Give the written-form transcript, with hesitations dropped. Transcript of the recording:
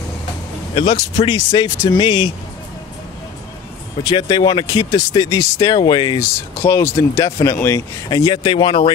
It looks pretty safe to me, but yet they want to keep these stairways closed indefinitely, and yet they want to raise.